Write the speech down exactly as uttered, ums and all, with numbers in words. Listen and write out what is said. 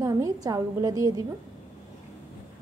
আমি চাউলগুলো দিয়ে দিব।